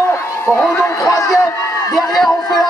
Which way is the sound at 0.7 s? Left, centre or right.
Left.